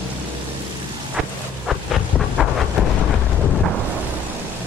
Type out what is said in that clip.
(no speech)